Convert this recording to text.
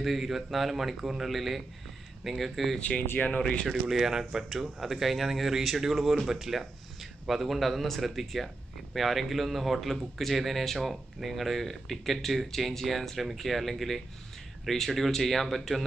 24 മണിക്കൂറിനുള്ളിൽ നിങ്ങൾക്ക് ചേഞ്ച് ചെയ്യാനോ റീഷെഡ്യൂൾ ചെയ്യാനോ പറ്റൂ. അത് കഴിഞ്ഞാൽ നിങ്ങൾക്ക് റീഷെഡ്യൂൾ പോലും പറ്റില്ല. അപ്പോൾ അതുകൊണ്ട് അതൊന്ന് ശ്രദ്ധിക്കുക. ഇപ്പം ആരെങ്കിലും ഒന്ന് ഹോട്ടൽ ബുക്ക് ചെയ്തതിന് ശേഷം നിങ്ങൾ ടിക്കറ്റ് ചേഞ്ച് ചെയ്യാൻ ശ്രമിക്കുക, അല്ലെങ്കിൽ റീഷെഡ്യൂൾ ചെയ്യാൻ പറ്റുമെന്ന്.